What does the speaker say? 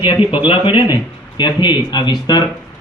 જ્યાંથી પગલાં પડ્યા ને ત્યાંથી આ વિસ્તાર.